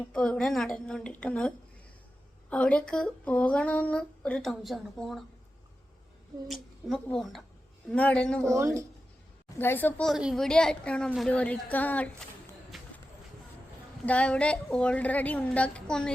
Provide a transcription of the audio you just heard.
ഇപ്പോൾ ഇവിടെ നടന്നുകൊണ്ടിരിക്കുന്നത്. അവിടേക്ക് പോകണമെന്ന് ഒരു താമസമാണ്. പോകണം, നമുക്ക് പോകണ്ട, നമ്മ അവിടെ നിന്ന് പോകണ്ട ഗൈസ്. അപ്പോൾ ഇവിടെ ആയിട്ടാണ് നമ്മുടെ ഒരുക്കാൻ ഇതാ ഇവിടെ ഓൾറെഡി ഉണ്ടാക്കിക്കൊണ്ടിരിക്കുന്നത്.